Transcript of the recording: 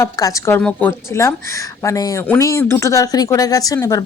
কাজকর্ম করছিলাম। মানে উনি দুটো তরকারি করে গেছেন, এবার।